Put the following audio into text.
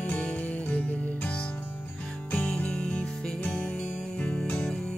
Be fierce.